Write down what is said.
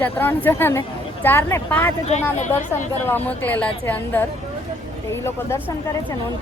ત્રણ જણાને, ચાર ને પાંચ જણાને દર્શન કરવા મોકલેલા છે અંદર. તો એ લોકો દર્શન કરે છે ને.